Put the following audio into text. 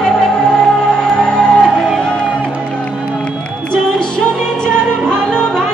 যার শোনে যার ভালোবাসা।